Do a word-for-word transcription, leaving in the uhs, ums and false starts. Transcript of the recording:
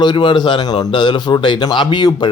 ഒരുപാട് സാധനങ്ങളുണ്ട്. അതുപോലെ ഫ്രൂട്ട് ഐറ്റം, അബിയു പഴം.